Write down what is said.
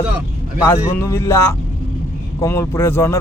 পাঁচ বন্ধু মিল্লা কমলপুরের ঝর্ণার।